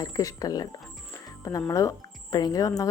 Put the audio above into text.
ആർക്കും ഇഷ്ടമല്ല കേട്ടോ. അപ്പം നമ്മൾ എപ്പോഴെങ്കിലും ഒന്നോ.